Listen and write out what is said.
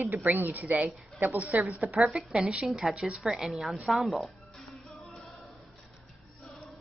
To bring you today that will serve as the perfect finishing touches for any ensemble.